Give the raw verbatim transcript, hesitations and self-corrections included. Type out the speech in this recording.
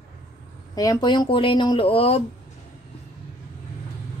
Ayan po yung kulay ng loob.